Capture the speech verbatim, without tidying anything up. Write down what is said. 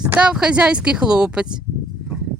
Став хазяйський хлопець.